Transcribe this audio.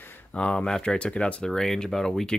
After I took it out to the range about a week